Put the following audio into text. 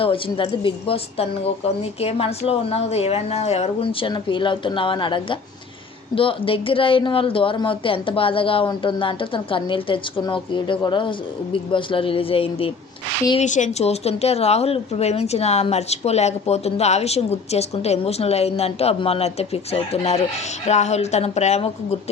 వచ్చిన తర్వాత big boss తను ఒక నీకే మనసులో ఉన్నావు, ఏమైనా ఎవరి గురించి అయినా ఫీల్ అవుతున్నావు అని అడగ్గా, దగ్గర అయిన వాళ్ళు దూరం అవుతే ఎంత బాధగా ఉంటుందంటే తను కన్నీళ్ళు తెచ్చుకున్న ఒక వీడియో కూడా బిగ్ బాస్లో రిలీజ్ అయింది. ఈ విషయం చూస్తుంటే రాహుల్ ప్రేమించిన మర్చిపోలేకపోతుందో ఆ విషయం గుర్తు చేసుకుంటే ఎమోషనల్ అయిందంటూ అభిమానులు అయితే ఫిక్స్ అవుతున్నారు. రాహుల్ తన ప్రేమకు గుర్తు.